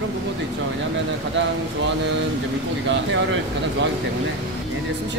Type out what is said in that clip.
그런 부분도 있죠. 왜냐하면 가장 좋아하는 이제 물고기가 폐어를 가장 좋아하기 때문에 얘네들이 숨